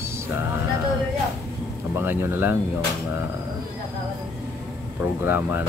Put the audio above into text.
Abangan nyo na lang yung programa.